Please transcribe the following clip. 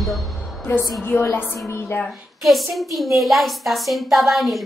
Prosiguió la Sibila. ¿Qué centinela está sentada en el